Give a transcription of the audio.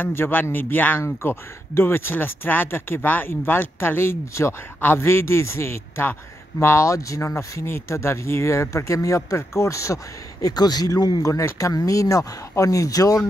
Giovanni Bianco, dove c'è la strada che va in Valtaleggio a Vedeseta. Ma oggi non ho finito da vivere perché il mio percorso è così lungo nel cammino ogni giorno.